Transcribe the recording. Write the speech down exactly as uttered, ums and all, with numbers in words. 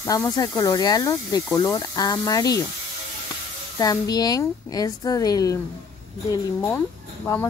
Vamos a colorearlos de color amarillo. También esto del, del limón vamos